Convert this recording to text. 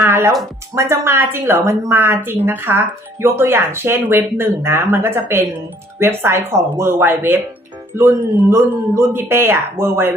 แล้วมันจะมาจริงเหรอ มันมาจริงนะคะ ยกตัวอย่างเช่นเว็บหนึ่งนะ มันก็จะเป็นเว็บไซต์ของ World Wide Web รุ่นพี่เป้อะ World Wide